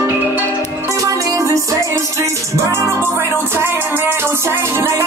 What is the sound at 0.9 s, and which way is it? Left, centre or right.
Music, right.